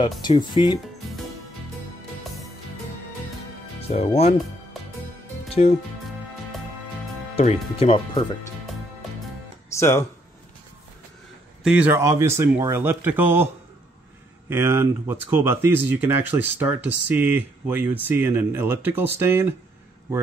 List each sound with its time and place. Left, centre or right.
0.2 s speech: centre
3.9 s speech: left
5.5 s speech: left
7.3 s speech: left
9.8 s speech: centre
11.6 s speech: centre
14.5 s speech: centre